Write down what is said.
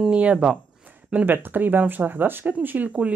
النيابة. من بعد تقريبا في شهر 11 كتمشي للكليه.